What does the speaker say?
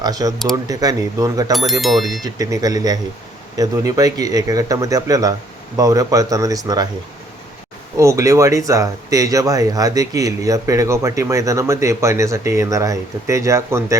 अशा दोन ठिकाणी दोन गटामध्ये बावऱ्याची चिठ्ठी निघालेली आहे. या दोन्हीपैकी एका गटामध्ये आपल्याला बावऱ्या पळताना दिसणार आहे. ओगलेवाडीचा तेजाभाई हा देखील या पेडगाव फाटी मैदानामध्ये पळण्यासाठी येणार आहे. तर तेजा कोणत्या?